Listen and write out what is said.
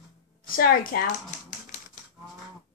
Sorry, cow.